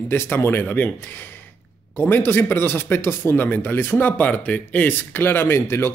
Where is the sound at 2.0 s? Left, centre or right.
Left.